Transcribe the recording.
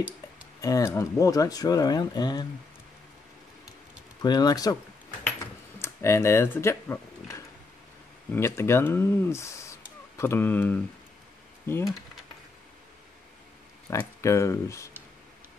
And on the ball joint, throw it around and put it in like so. And there's the jet mode. You can get the guns, put them here. That goes.